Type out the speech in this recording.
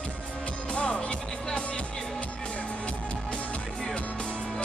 Keeping it classy up here. Yeah. Right here.